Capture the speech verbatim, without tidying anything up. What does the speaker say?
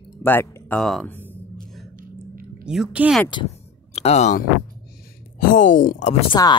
But uh, you can't um, hold a side.